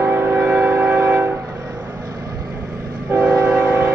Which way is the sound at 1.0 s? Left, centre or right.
Right.